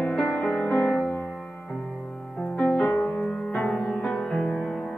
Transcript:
(no speech)